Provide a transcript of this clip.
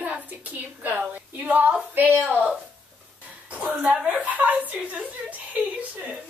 You have to keep going. You all failed. You'll never pass your dissertation.